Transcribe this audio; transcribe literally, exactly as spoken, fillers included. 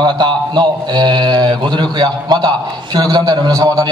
方の、えー、ご努力や、また協力団体の皆様方に。